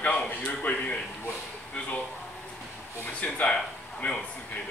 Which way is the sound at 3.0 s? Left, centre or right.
Left.